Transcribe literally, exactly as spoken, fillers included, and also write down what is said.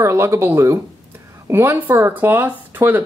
Our luggable loo, one for our cloth, toilet